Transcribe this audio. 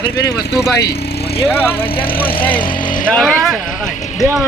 રૂપિયાની વસ્તુ ભાઈ. એવું વજનમાં સાહેબ. બે.